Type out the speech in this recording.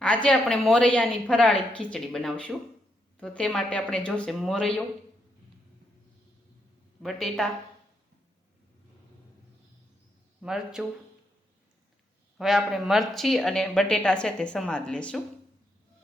આજે આપણે મોરૈયાની ફરાળી ખીચડી બનાવશું. તો તે માટે આપણે જોશે મોરૈયો, બટેટા, મરચું. હવે આપણે મરચી અને બટેટા છે તે સમાર લેશું.